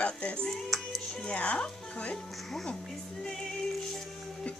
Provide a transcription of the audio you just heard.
About this? Yeah, good. Ooh.